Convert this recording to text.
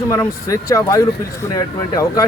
మనం స్వేచ్ఛ వాయువులు పీల్చుకునేటువంటి అవకాశం.